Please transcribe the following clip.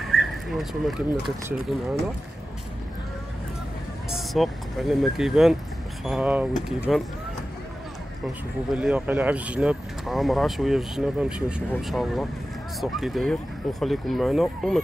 وأنتم كما كتشاهدوا معنا السوق على ما كيبان خاوي كيبان. نشوفوا بان لي واقيلا عا في الجناب عامرة شوية في الجناب، نمشيو نشوفوا ان شاء الله السوق كي داير، وخليكم معنا. وما.